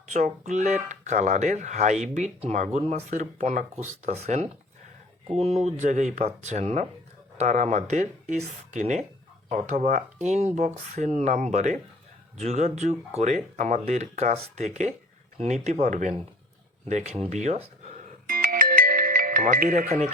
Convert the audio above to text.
Chocolate কালারের hybrid মাগুর মাছের পোনা খুঁজতেছেন, কোনো জায়গায় পাচ্ছেন না, তারা আমাদের স্ক্রিনে অথবা ইনবক্সের নাম্বারে যোগাযোগ করে আমাদের কাছ থেকে নিতে পারবেন। দেখেন ভিউয়ার্স, আমাদের এখানে।